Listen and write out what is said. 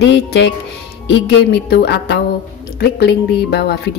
Cek IG Mitu atau klik link di bawah video.